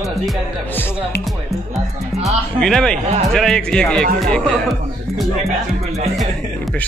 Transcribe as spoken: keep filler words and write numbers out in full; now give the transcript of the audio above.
વિનયભાઈ, જરા એક એક એક એક.